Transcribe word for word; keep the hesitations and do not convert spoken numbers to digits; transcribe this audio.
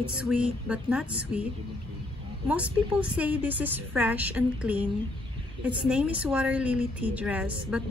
It's sweet but not sweet. Most people say this is fresh and clean. Its name is Waterlily Tea Dress, but